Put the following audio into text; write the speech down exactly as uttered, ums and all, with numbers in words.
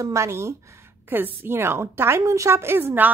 Money, because, you know, DIYMoon Shop is not